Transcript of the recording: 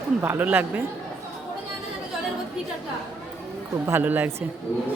খুব ভালো লাগবে, খুব ভালো লাগছে।